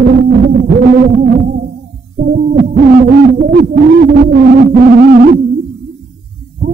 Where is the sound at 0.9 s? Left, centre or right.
Right.